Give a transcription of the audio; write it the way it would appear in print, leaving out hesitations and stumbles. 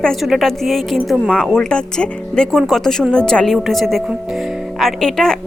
স্প্যাচুলাটা দিয়েই কিন্তু মা উল্টাচ্ছে। দেখুন কত সুন্দর জালি উঠেছে দেখুন। আর এটা